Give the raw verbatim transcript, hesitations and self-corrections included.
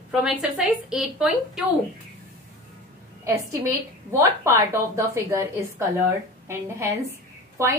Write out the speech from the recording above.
From exercise eight point two, estimate what part of the figure is colored and hence find.